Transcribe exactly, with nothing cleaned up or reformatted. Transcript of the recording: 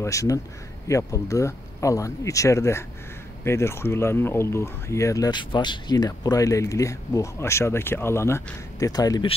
Savaşı'nın yapıldığı alan. İçeride Bedir kuyularının olduğu yerler var. Yine burayla ilgili bu aşağıdaki alanı detaylı bir